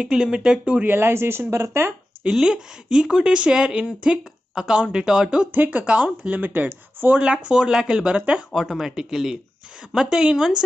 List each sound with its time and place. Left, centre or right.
0.0 s speech: centre
0.8 s speech: right
2.4 s speech: centre
5.5 s speech: right
7.1 s speech: centre
8.5 s speech: centre